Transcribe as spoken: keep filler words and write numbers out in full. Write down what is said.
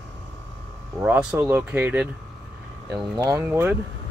We're also located in Longwood.